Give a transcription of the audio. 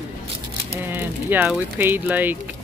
And yeah, we paid like